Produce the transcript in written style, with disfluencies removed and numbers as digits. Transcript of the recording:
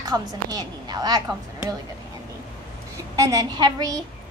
Comes in handy now. That comes in really good handy. And then heavy.